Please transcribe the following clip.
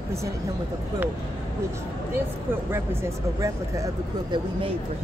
Presented him with a quilt, which this quilt represents a replica of the quilt that we made for him.